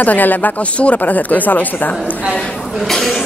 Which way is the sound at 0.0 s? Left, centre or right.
Left.